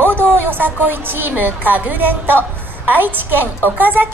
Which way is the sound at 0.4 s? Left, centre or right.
Right.